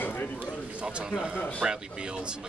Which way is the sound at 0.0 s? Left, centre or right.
Left.